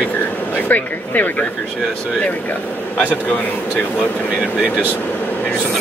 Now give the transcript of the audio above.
Breaker. Like Breaker. There we go. Breakers, yeah. So there we go. I just have to go in and take a look. I mean, if they just maybe something.